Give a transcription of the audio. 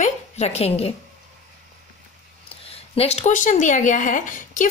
पे रखेंगे। Next question दिया गया है कि